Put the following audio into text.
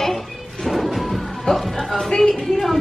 Oh, uh-oh. See, he don't.